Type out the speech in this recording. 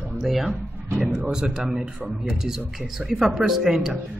From there, then we also terminate from here. It is okay. So if I press enter,